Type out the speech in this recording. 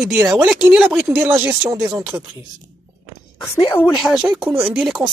يديرها. ولكن الا بغيت ندير la gestion des entreprises، خصني أول حاجة يكونوا عندي les.